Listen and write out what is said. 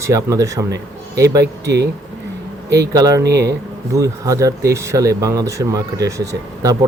আপনাদের সামনে। এই বাইকটি এই কালার নিয়ে 2023 সালে বাংলাদেশের মার্কেটে এসেছে। তারপর।